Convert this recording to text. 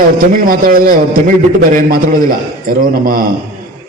ಅವ್ರು ತಮಿಳ್ ಮಾತಾಡಿದ್ರೆ ಅವ್ರು ತಮಿಳ್ ಬಿಟ್ಟು ಬೇರೆ ಏನು ಮಾತಾಡೋದಿಲ್ಲ. ಯಾರೋ ನಮ್ಮ.